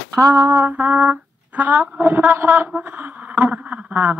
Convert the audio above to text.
Ha ha ha ha ha.